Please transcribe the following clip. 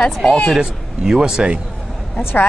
That's me. Altadis USA. That's right.